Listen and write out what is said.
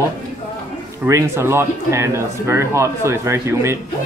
Rains a lot and it's very hot, so it's very humid.